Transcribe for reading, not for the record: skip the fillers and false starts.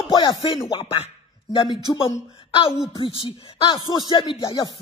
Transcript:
Boy afei ne waba Nyame dwuma mu a wo preachi a social media yɛ.